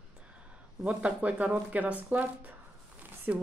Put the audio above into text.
Вот такой короткий расклад сегодня.